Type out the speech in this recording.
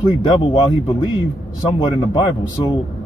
Devil while he believed somewhat in the Bible. So